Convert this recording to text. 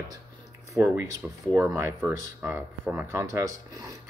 4 weeks before my contest.